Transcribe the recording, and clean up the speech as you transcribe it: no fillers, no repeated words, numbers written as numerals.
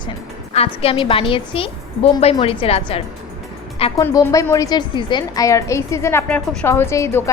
আজকে আমি বানিয়েছি বোম্বাই মরিচের আচার। এখন বোম্বাই মরিচের সিজন, আর এই সিজন আপনারা খুব সহজেই দোকান।